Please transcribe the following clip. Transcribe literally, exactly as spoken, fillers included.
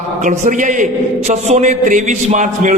કળસરિયાએ છસો ને ત્રેવીસ માર્ક્સ મેળવ્યા.